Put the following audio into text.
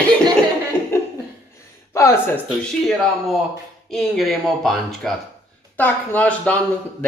Pa se stuširamo in gremo pančkat. Tak naš dan.